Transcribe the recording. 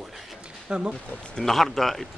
النهارده.